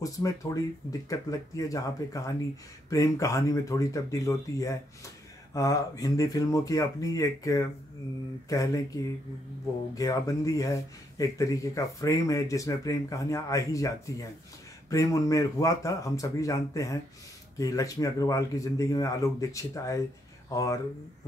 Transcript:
उसमें थोड़ी दिक्कत लगती है, जहाँ पे कहानी प्रेम कहानी में थोड़ी तब्दील होती है। हिंदी फिल्मों की अपनी एक कह लें कि वो घेराबंदी है, एक तरीके का फ्रेम है जिसमें प्रेम कहानियाँ आ ही जाती हैं। प्रेम उनमें हुआ था, हम सभी जानते हैं कि लक्ष्मी अग्रवाल की ज़िंदगी में आलोक दीक्षित आए और